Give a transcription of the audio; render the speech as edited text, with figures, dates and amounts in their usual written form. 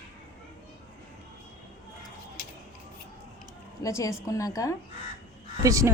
ఇలా చేసుకున్నాక చూపించిన.